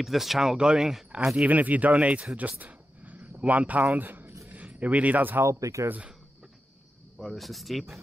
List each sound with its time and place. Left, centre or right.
0.0 s speech: centre
1.4 s speech: right
2.3 s a sound: right
3.9 s speech: right
5.4 s speech: right
7.2 s speech: centre